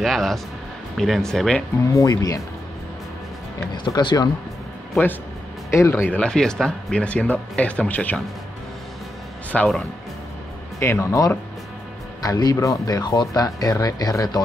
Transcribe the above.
Miren, se ve muy bien. En esta ocasión, pues, el rey de la fiesta viene siendo este muchachón, Sauron, en honor al libro de J.R.R.